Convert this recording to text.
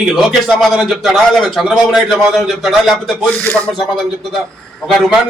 లోకేష్ సమాధానం చెప్తాడా, లేకపోతే చంద్రబాబు నాయుడు సమాధానం చెప్తాడా, లేకపోతే పోలీస్ డిపార్ట్మెంట్ సమాధానం చెప్తుందా? ఒక రిమాండ్.